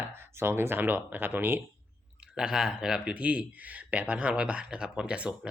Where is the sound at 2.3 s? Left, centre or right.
Centre.